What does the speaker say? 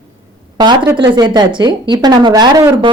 பாத்திரத்தில் சேர்த்தாச்சு. இப்போ நம்ம வேற ஒரு